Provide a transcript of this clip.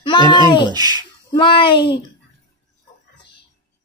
In English. My.